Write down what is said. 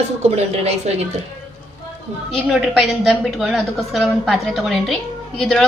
ಸುರ್ಕೊಂಬಿಡೋಣ್ರಿ rice ಒಳಗಿದ್ದು. ಈಗ ನೋಡ್ರಿಪ್ಪ, ಇದನ್ನ ದಮ್ ಬಿಟ್ಕೊಳ್ಳೋಣ. ಅದಕ್ಕೋಸ್ಕರ ಒಂದು ಪಾತ್ರೆ ತೊಗೊಂಡೇನ್ರಿ. ಈಗ ಇದ್ರೊಳಗೆ.